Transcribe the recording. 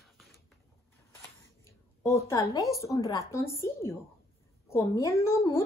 O tal vez un ratoncillo comiendo.